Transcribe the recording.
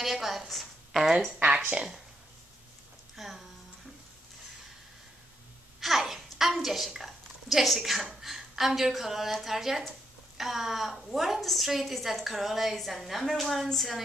Maria Cuadros. And action. Hi, I'm Jessica. I'm your Corolla target. Word on the street is that Corolla is the number one selling.